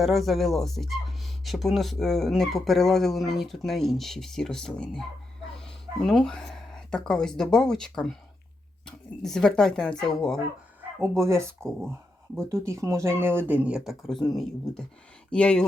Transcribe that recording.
Зараза вилазить, щоб воно не поперелазило мені тут на інші всі рослини. Ну, така ось добавочка. Звертайте на це увагу обов'язково, бо тут їх може й не один, я так розумію, буде. Я його